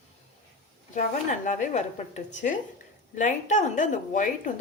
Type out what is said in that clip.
ரவை நல்லாவே வறுபட்டுருச்சு. லைட்டாக வந்து அந்த ஒயிட் வந்து